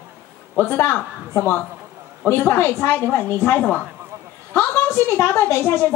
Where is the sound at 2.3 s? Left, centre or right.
Left.